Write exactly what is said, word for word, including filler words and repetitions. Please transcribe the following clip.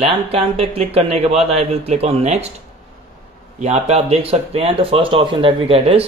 Lamp cam पे click करने के बाद I will click on next. यहाँ पे आप देख सकते हैं the first option that we get is.